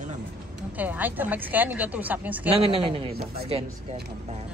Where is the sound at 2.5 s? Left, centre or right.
Centre.